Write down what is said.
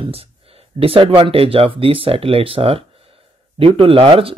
Disadvantage of these satellites are due to large